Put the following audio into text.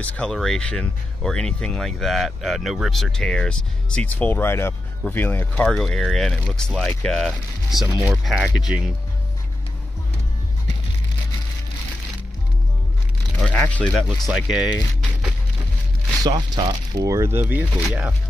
Discoloration or anything like that. No rips or tears. Seats fold right up, revealing a cargo area, and it looks like some more packaging. Or actually, that looks like a soft top for the vehicle, yeah.